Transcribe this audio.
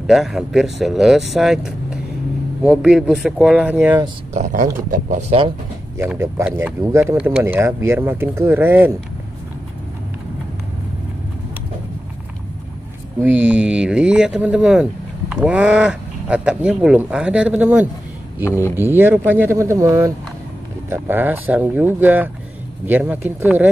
Udah hampir selesai mobil bus sekolahnya. Sekarang kita pasang yang depannya juga teman-teman ya, biar makin keren. Wih, lihat teman-teman. Wah, atapnya belum ada teman-teman. Ini dia rupanya teman-teman. Kita pasang juga biar makin keren.